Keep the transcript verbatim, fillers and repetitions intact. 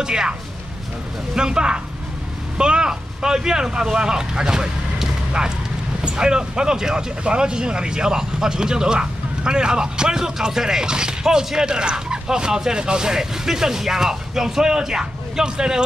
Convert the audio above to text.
食？两百，无啊，鲍鱼饼两百无啊吼，来两位，来，来咯，我讲一下哦，大我这身共卖一好无？哦，一分钟就好啊，按呢好无？我咧说厚切的，好切的啦，好厚切的，厚切的，你转去啊吼，用吹好食，用煎的。